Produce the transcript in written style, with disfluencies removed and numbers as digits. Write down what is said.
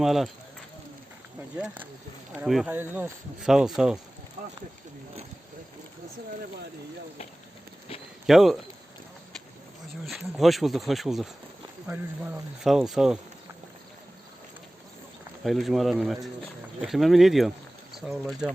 Cumalar. Hoca, araba Buyur. hayırlı olsun. Sağ ol, sağ ol. Ya hoş bulduk, hoş bulduk. Hayırlı cumalar. Sağ ol, sağ ol. Hayırlı cumalar Mehmet. Ekrem emmi ne diyorsun? Sağ ol hocam.